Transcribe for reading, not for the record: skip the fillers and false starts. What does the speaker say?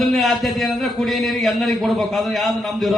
ಮೊದಲನೇ ಆದ್ಯತೆ ಏನಂದ್ರೆ ಕುಡಿಯ ನೀರಿಗೆ ಎಲ್ಲರಿಗೂ ಕೊಡ್ಬೇಕು. ಅದು ಯಾವ್ದು ನಮ್ದು.